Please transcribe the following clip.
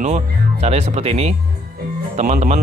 Caranya seperti ini. Teman-teman.